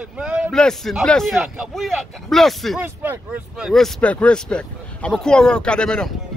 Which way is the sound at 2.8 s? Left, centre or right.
Right.